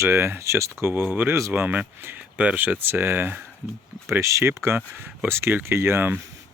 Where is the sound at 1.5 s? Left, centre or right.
Right.